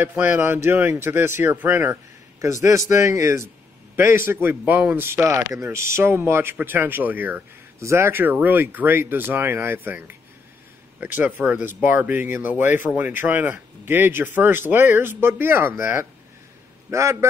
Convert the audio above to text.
I plan on doing to this here printer, because this thing is basically bone stock and there's so much potential here. This is actually a really great design, I think. Except for this bar being in the way for when you're trying to gauge your first layers, but beyond that, not bad.